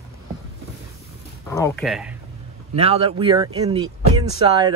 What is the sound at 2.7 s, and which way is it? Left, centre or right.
Speech, centre.